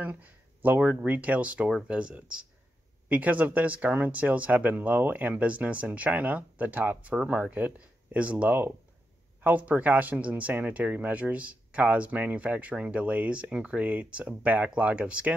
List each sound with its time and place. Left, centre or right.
0.0 s speech: right